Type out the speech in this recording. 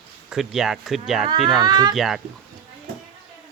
คึดอยากคึดอยากพี่น้องคึดอยาก